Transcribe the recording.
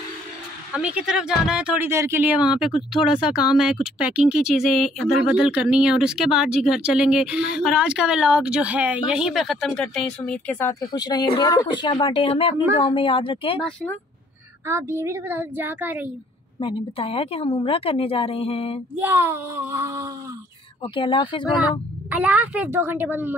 अम्मी की तरफ जाना है थोड़ी देर के लिए, वहाँ पे कुछ थोड़ा सा काम है, कुछ पैकिंग की चीज़ें अदल बदल करनी है और उसके बाद जी घर चलेंगे। और आज का व्लॉग जो है यहीं पे ख़त्म करते हैं, इस उम्मीद के साथ कि खुश रहें, ढेरों खुशियाँ बांटें, हमें अपनी दुआओं में याद रखें। बस ना, आप ये भी तो बता जा कहाँ रही हो? मैंने बताया कि हम उम्रा करने जा रहे हैं। ओके, अल्लाह हाफिज़ बोलो। अल्लाह हाफिज़, 2 घंटे बाद।